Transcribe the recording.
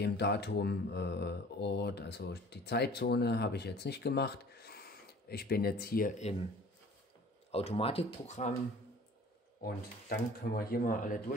Datum, Ort, also die Zeitzone habe ich jetzt nicht gemacht. Ich bin jetzt hier im Automatikprogramm und dann können wir hier mal alle durch.